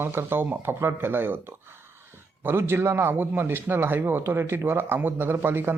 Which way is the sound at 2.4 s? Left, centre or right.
Right.